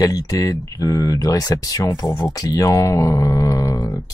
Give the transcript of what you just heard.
Qualité de réception pour vos clients.